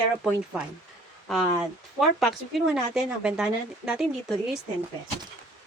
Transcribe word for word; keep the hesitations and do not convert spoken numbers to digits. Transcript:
zero point five. Uh, four packs yung kinuha natin. Ang bentahan natin dito is ten pesos.